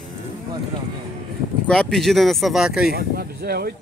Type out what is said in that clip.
Qual é a pedida nessa vaca aí? É.